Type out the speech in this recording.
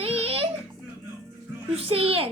Değil. Hüseyin.